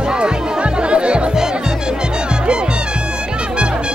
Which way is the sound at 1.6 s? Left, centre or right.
Right.